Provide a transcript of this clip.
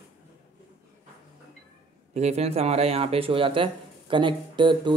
देखिए फ्रेंड्स, हमारा यहाँ पे शो हो जाता है कनेक्ट टू।